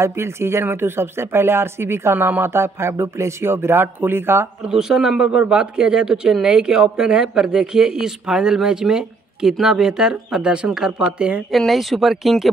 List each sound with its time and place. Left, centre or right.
0.0 s speech: right
4.6 s speech: centre
11.5 s speech: centre